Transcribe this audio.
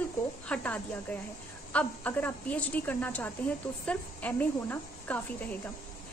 को हटा दिया गया है। अब अगर आप PhD करना चाहते हैं तो सिर्फ MA होना काफी रहेगा।